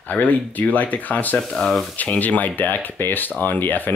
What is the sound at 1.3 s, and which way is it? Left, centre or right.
Speech, centre.